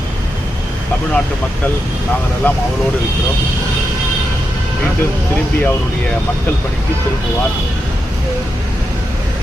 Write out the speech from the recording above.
தமிழ்நாட்டு மக்கள் நாங்கள் எல்லாம் அவரோடு இருக்கிறோம். மீண்டும் திரும்பி அவருடைய மக்கள் பணிக்கு திரும்புவார்.